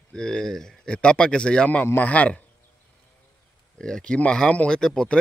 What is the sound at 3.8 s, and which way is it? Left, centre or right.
Speech, centre.